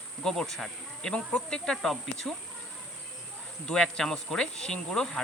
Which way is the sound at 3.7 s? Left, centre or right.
Centre.